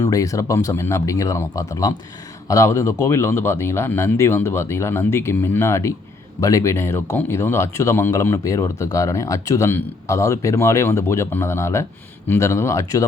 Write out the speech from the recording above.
சிறப்பம்சம் என்ன அப்படிங்கிறத நம்ம பார்த்துடலாம். அதாவது இந்த கோவிலில் வந்து பார்த்திங்களா நந்தி வந்து பார்த்திங்களா நந்திக்கு முன்னாடி பலிபீடம் இருக்கும். இது வந்து அச்சுதமங்கலம்னு பேர் வரதுக்கு காரணம் அச்சுதன், அதாவது பெருமாளே வந்து பூஜை பண்ணதுனால இந்த இருந்து அச்சுத.